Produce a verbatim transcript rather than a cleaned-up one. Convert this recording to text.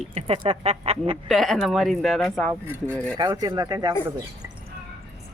முட்டை அந்த மாதிரி இருந்தால் தான் சாப்பிடுது வேறு. கவுச்சி இருந்தால் தான் சாப்பிடுது.